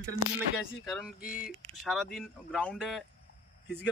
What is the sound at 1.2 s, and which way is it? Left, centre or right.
Speech, left.